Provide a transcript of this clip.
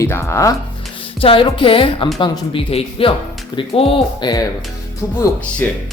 자, 이렇게 안방 준비되어 있고요. 그리고 부부 욕실.